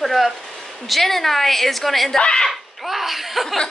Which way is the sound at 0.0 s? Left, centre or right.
Centre.